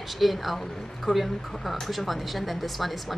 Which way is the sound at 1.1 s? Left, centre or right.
Centre.